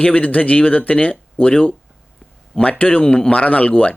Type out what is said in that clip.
വിരുദ്ധ ജീവിതത്തിന് മറ്റൊരു മറ നൽകുവാൻ.